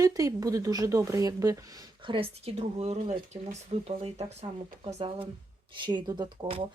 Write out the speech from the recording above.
Буде дуже добре, якби хрестики другої рулетки у нас випали і так само показали ще й додатково.